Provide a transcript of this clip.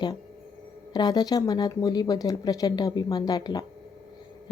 राधाच्या मनात मुलीबद्दल प्रचंड अभिमान दाटला.